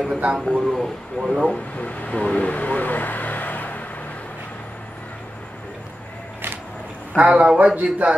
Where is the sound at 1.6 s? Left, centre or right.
Left.